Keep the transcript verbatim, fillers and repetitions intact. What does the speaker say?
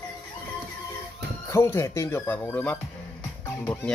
Không thể tin được vào đôi mắt. Một nhà.